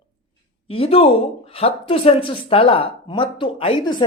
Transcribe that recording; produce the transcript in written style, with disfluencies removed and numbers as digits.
ಇದು 10 ಸೆನ್ಸ್ ಸ್ಥಳ ಮತ್ತು 5.